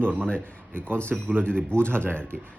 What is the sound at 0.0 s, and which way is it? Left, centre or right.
Speech, right.